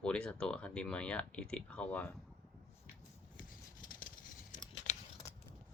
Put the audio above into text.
Purisato āgantimāya iti bhagavā.